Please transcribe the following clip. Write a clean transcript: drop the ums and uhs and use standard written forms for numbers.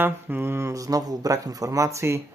Znowu brak informacji.